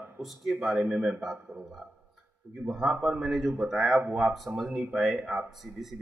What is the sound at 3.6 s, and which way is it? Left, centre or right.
A man's voice, centre.